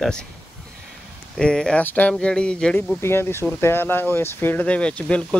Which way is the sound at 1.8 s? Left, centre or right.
Centre.